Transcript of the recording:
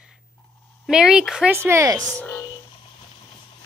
Merry Christmas!